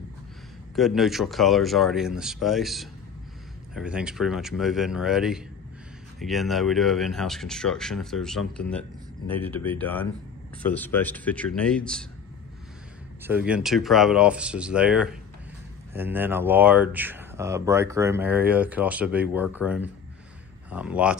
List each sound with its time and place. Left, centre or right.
0.7 s speech: centre
13.2 s speech: centre